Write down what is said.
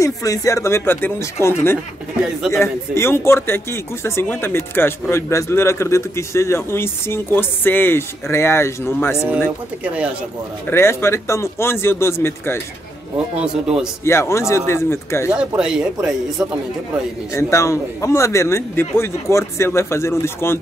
Influenciar também para ter um desconto, né? É, exatamente, sim. E um corte aqui custa 50 meticais. Para os brasileiros, acredito que seja uns 5 ou 6 reais no máximo, né? Quanto é que é reais agora? Reais parece que está no 11 ou 12 meticais. 11 ou 12. Yeah, 11 ou 10 meticais. Yeah, é por aí, exatamente, é por aí mesmo. Então, vamos lá ver, né? Depois do corte, se ele vai fazer um desconto.